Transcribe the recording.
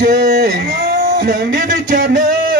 Namni ትቻለሁ።